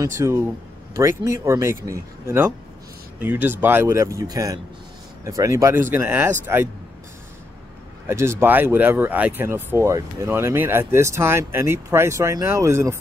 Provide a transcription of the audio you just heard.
To break me or make me, you know? And you just buy whatever you can. And for anybody who's going to ask, I just buy whatever I can afford. You know what I mean? At this time, any price right now is an